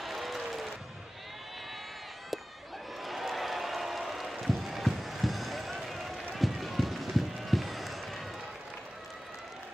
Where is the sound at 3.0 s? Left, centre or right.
Centre.